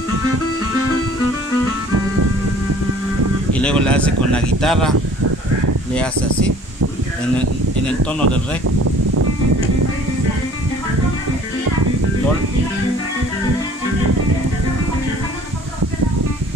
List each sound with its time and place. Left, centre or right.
3.5 s speech: centre
7.3 s speech: centre
8.6 s a sound: right